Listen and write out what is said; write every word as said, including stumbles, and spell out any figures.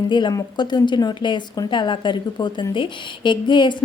ఇలా ముక్క తుంచి నోట్లో వేసుకుంటే అలా కరిగిపోతుంది. ఎగ్ వేసిన.